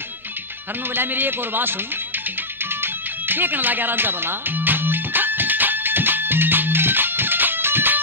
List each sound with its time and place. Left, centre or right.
0.9 s a man's voice: right
2.6 s music: right